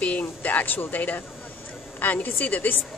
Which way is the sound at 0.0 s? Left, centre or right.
Left.